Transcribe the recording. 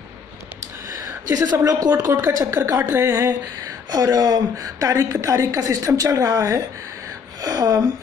जैसे सब लोग कोर्ट कोर्ट का चक्कर काट रहे हैं और तारीख पे तारीख का सिस्टम चल रहा है।